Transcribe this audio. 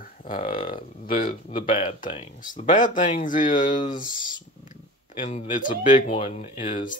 The bad things. The bad things is, and it's a big one, is